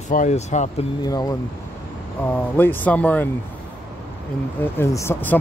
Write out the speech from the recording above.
Fires happen, you know, in late summer and in some